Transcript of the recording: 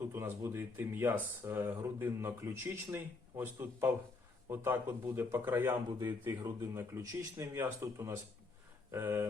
Тут у нас буде йти м'яз грудинно-ключичний. Ось тут отак от буде по краям буде йти грудинно-ключичний м'яз. Тут у нас